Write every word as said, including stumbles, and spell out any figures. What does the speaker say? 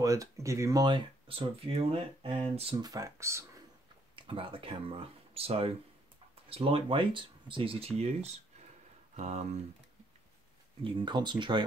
I'd give you my sort of view on it and some facts about the camera. So it's lightweight, it's easy to use. Um, you can concentrate.